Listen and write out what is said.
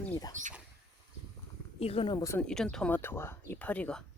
이거는 무슨 이런 토마토가 이파리가.